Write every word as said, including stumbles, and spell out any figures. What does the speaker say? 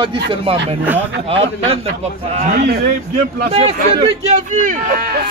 Dis seulement Amen. Amen, papa. Lui, il est bien placé. Mais c'est lui qui a vu.